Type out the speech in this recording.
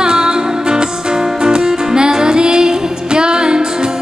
Melodies pure and true.